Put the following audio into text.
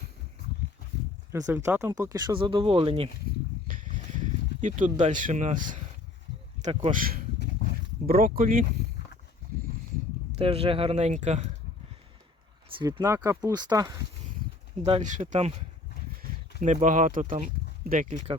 Результатом поки що задоволені. І тут далі у нас також брокколі. Теж вже гарненька цвітна капуста. Далі там небагато, там декілька.